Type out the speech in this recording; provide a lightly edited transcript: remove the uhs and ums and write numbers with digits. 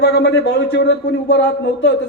भागामध्ये बाळूच्या विरोधात कोणी उभं राहत नव्हतं.